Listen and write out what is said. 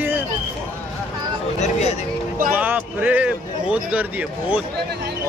बाप रे, बहुत गर्दी है, बहुत.